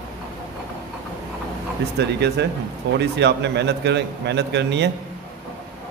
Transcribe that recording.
इस तरीके से थोड़ी सी आपने मेहनत करनी है।